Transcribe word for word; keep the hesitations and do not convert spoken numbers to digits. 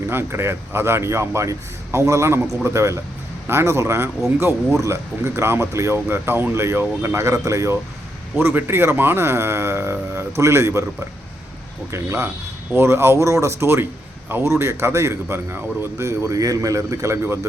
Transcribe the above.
கிடையாது. அதானியோ அம்பானியோ அவங்களெல்லாம் நம்ம கூப்பிட தேவையில்லை. நான் என்ன சொல்கிறேன், உங்கள் ஊரில், உங்கள் கிராமத்துலேயோ, உங்கள் டவுன்லேயோ, உங்கள் நகரத்துலேயோ ஒரு வெற்றிகரமான தொழிலதிபர் இருப்பார். ஓகேங்களா? ஒரு அவரோட ஸ்டோரி, அவருடைய கதை இருக்குது பாருங்கள். அவர் வந்து ஒரு ஏழ்மையிலேருந்து கிளம்பி வந்து.